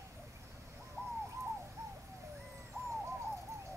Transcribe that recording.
(no speech)